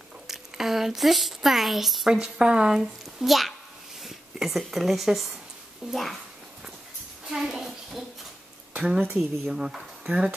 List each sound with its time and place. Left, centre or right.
0.3 s speech: centre
2.1 s speech: centre
3.3 s a child's voice: centre
7.2 s a sound: centre
8.7 s speech: centre
9.5 s speech: centre